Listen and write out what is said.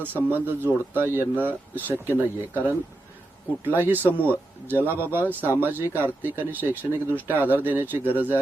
संबंध जोडता येणं शक्य नाही आहे, कारण कुठलाही समूह ज्याला बाबा सामाजिक, आर्थिक आणि शैक्षणिकदृष्ट्या आधार देण्याची गरज आहे.